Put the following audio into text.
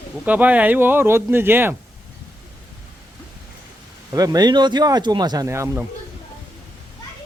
ઉકાભાઈ આવ્યો હો રોજની જેમ. હવે મહિનો થયો આ ચોમાસાને આમનામ.